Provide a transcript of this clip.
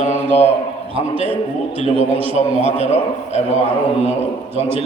ভান্তে ও তিলকবংশ মহাতেরো এবং আরও অন্য জন ছিলেন।